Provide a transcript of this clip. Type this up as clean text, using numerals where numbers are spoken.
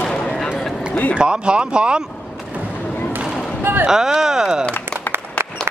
พร้อมพร้อมพร้อม เออ